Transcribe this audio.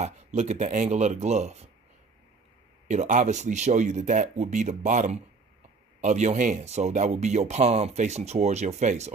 Look at the angle of the glove. It'll obviously show you that that would be the bottom of your hand. So that would be your palm facing towards your face.